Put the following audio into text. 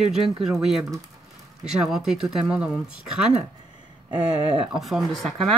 Le junk que j'envoyais à Blue. J'ai inventé totalement dans mon petit crâne, en forme de sac à main.